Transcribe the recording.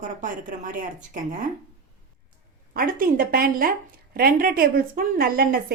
குறப்பாக இருக்கிற மாதிரி அரைச்சிக்கங்க. அடுத்து இந்த பேனில் 2.5 டேபிள் ஸ்பூன் நல்லெண்ணெய்.